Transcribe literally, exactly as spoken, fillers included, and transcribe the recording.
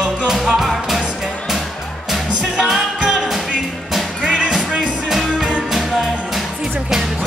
Local hardware stand. He says, I'm gonna be the greatest racer in the land. He's from Canada.